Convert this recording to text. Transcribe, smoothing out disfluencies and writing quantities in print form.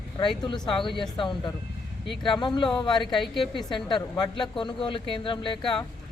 రైతులు సాగు చేస్తూ ఉంటారు. ఈ క్రమంలో వారికి ఐకేపీ సెంటర్ వడ్ల కొనుగోలు కేంద్రం లేక